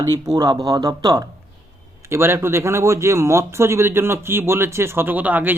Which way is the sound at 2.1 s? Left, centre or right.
Right.